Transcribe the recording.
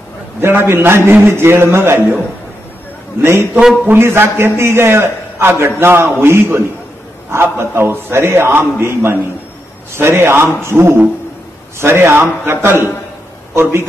जना भी नानी ने जेल में गालियो, नहीं तो पुलिस आ कहती गए आ घटना हुई को नहीं। आप बताओ, सरेआम बेईमानी, सरेआम झूठ, सरेआम कत्ल और भी।